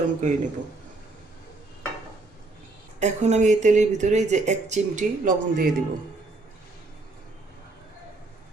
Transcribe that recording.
গরম করে নেব। এখন আমি এই তেলের ভিতরে যে এক চিমটি লবণ দিয়ে দিব।